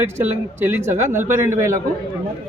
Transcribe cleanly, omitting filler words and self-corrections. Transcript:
చెల్లించగా 42,000కు.